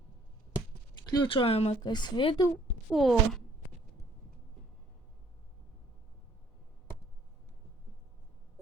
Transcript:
Включаємо якесь відео. О!